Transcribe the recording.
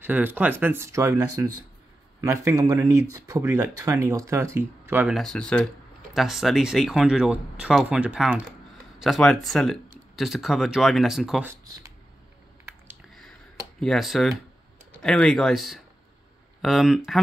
So it's quite expensive driving lessons, and I think I'm going to need probably like 20 or 30 driving lessons, so that's at least 800 or 1200 pound. So that's why I'd sell it, just to cover driving lesson costs. Yeah, so anyway guys, how